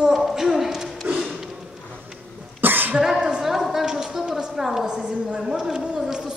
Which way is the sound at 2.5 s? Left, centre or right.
Right.